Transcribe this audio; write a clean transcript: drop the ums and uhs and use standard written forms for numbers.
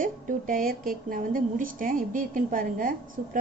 2 tyre cake நான் வந்து முடிச்சிட்டேன். எப்படி இருக்குன்னு பாருங்கள், சூப்பராக.